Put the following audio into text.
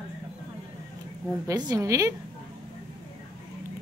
ঘুম পেয়েছে চিংড়ির?